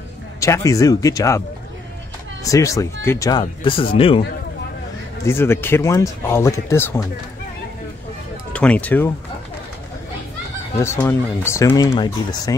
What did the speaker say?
Chaffee Zoo, good job. Seriously, good job. This is new. These are the kid ones. Oh, look at this one. 22. This one, I'm assuming, might be the same.